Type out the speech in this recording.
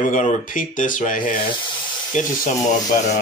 We're going to repeat this right here. Get you some more butter.